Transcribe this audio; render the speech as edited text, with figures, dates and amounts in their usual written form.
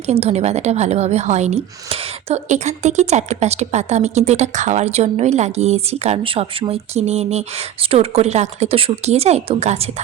কিন্তু ধনেপাতাটা ভালোভাবে হয়নি। তো এখান থেকে 4টে 5টে পাতা আমি কিন্তু এটা খাওয়ার জন্যই লাগিয়েছি, কারণ সবসময় কিনে এনে স্টোর করে রাখলে তো শুকিয়ে যায়, তো গাছে।